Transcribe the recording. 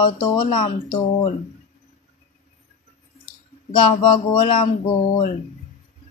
तो लाम तोल। गाफ बा गोल लाम गोल।